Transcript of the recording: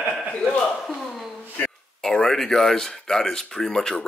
Cool. Alrighty guys, that is pretty much a